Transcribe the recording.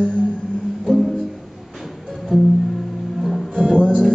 It wasn't.